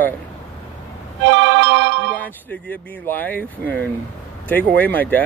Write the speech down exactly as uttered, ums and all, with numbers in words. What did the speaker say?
He wants to give me life and take away my death.